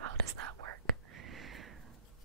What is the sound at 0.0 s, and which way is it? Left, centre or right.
Whispering, right.